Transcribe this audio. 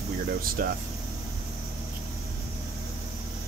Weirdo stuff.